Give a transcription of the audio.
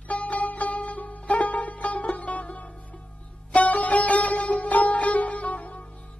(no speech)